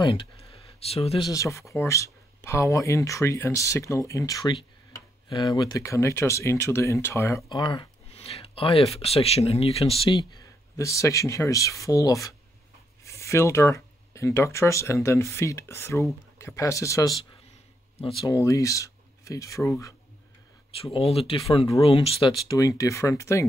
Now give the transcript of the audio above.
So this is of course power entry and signal entry with the connectors into the entire IF section, and you can see this section here is full of filter inductors and then feed through capacitors. That's all these feed through to all the different rooms that's doing different things.